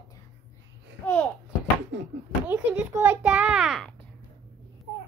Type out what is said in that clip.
It. You can just go like that.